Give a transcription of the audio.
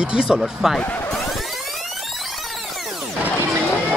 ที่สวนรถไฟ